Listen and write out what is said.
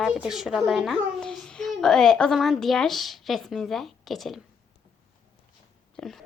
Bir de şuralarına. O zaman diğer resmimize geçelim.